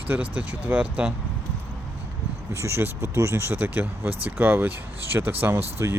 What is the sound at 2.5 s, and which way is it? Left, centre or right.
Speech, right.